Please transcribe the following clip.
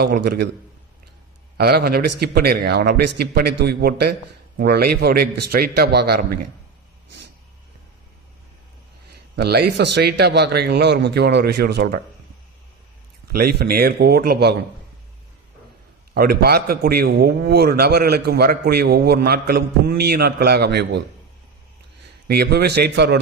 உங்களுக்கு இருக்குது. அதெல்லாம் கொஞ்சம் அப்படியே ஸ்கிப் பண்ணிடுங்க. அவனை அப்படியே ஸ்கிப் பண்ணி தூக்கி போட்டு உங்களோட லைஃப்பை அப்படியே ஸ்ட்ரைட்டாக பார்க்க ஆரம்பிங்க. இந்த லைஃப்பை ஸ்ட்ரைட்டாக பார்க்குறீங்களா ஒரு முக்கியமான ஒரு விஷயம் ஒன்று சொல்கிறேன். லைஃப்பை நேர்கோட்டில் பார்க்கணும். அப்படி பார்க்கக்கூடிய ஒவ்வொரு நபர்களுக்கும் வரக்கூடிய ஒவ்வொரு நாட்களும் புண்ணிய நாட்களாக அமைய போகுது. நீங்கள் எப்பவுமே ஸ்ட்ரைட் ஃபார்வர்டு.